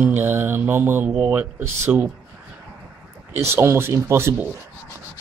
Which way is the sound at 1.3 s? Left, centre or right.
Right.